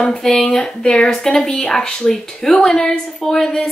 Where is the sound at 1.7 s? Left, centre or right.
Centre.